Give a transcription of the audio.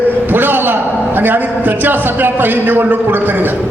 पुढे आला आणि आणि त्याच्यासाठी आता ही निवडणूक कुठेतरी झाली.